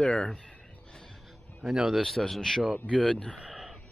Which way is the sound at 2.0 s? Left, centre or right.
Centre.